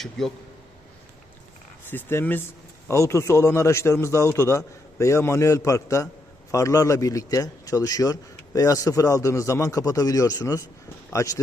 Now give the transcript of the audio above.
Işık yok. Sistemimiz autosu olan araçlarımızda autoda veya manuel parkta farlarla birlikte çalışıyor veya sıfır aldığınız zaman kapatabiliyorsunuz. Açtı.